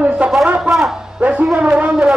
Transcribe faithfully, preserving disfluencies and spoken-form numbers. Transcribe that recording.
Iztapalapa, le siguen robando la